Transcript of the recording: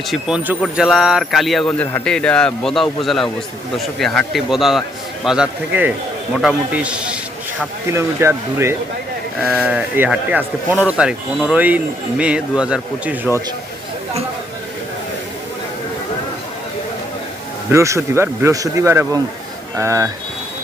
পঞ্চগড় জেলার কালিয়াগঞ্জের হাটে, এটা বোদা উপজেলায় অবস্থিত। দর্শক, এই হাটটি বোদা বাজার থেকে মোটামুটি 7 কিলোমিটার দূরে। এই হাটটি আজকে 15 তারিখ, 15ই মে 2025 রোজ বৃহস্পতিবার এবং।